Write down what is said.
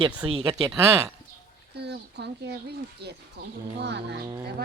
74 กับ 75 คือของแกวิ่ง 7 ของคุณพ่อนะ แต่ว่า